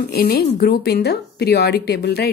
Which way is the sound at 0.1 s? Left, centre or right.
Left.